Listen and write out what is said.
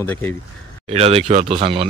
ଦେଖେଇବି। ଏଇଟା ଦେଖିପାରୁଥିବ ସାଙ୍ଗମାନେ।